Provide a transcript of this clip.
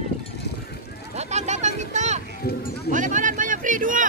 Datang, datang minta. Balik badan banyak free dua.